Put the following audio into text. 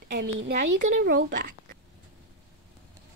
Emmy, now you're going to roll back.